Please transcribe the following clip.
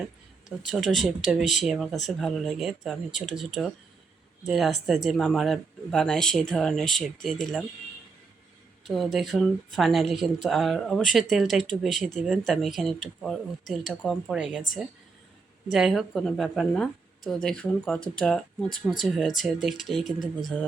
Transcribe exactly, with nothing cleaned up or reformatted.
তো ছোটো শেপটা বেশি আমার কাছে ভালো লাগে, তো আমি ছোট ছোট যে রাস্তায় যে মামারা বানায় সেই ধরনের শেপ দিয়ে দিলাম। তো দেখুন ফাইনালি কিন্তু, আর অবশ্যই তেলটা একটু বেশি দিবেন, তো আমি এখানে একটু তেলটা কম পড়ে গেছে, যাই হোক কোনো ব্যাপার না। তো দেখুন কতটা মুচমুচে হয়েছে, দেখলেই কিন্তু বোঝা।